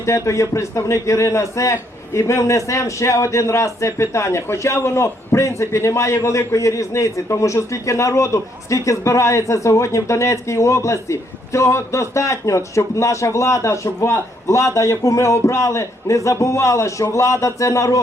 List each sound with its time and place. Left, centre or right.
0.0 s a man's voice: left